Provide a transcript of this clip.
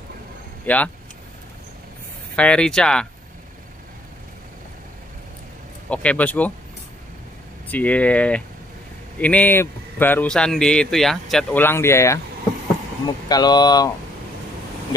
Ya. Ferica. Oke bosku. Cie. Ini barusan di itu ya, cat ulang dia ya. Kalau